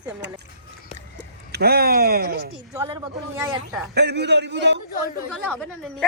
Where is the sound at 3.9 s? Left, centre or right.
Right.